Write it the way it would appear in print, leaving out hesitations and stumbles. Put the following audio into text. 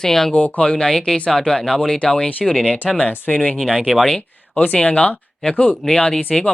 စင်ယန်ကိုခေါ်ယူနိုင်ရေးကိစ္စအတွက်နာပိုလီတာဝန်ရှိသူတွေနဲ့ထပ်မံဆွေးနွေးညှိနှိုင်းခဲ့ပါတယ်။အိုစင်ယန်ကယခုနွေရာသီဈေးကွက်